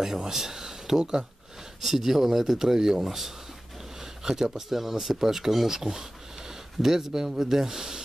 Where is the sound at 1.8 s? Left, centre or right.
Centre.